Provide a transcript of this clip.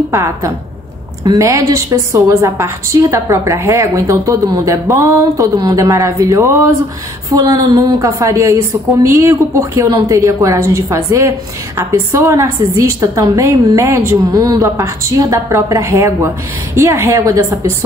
Empata mede as pessoas a partir da própria régua, então todo mundo é bom, todo mundo é maravilhoso, fulano nunca faria isso comigo porque eu não teria coragem de fazer. A pessoa narcisista também mede o mundo a partir da própria régua. E a régua dessa pessoa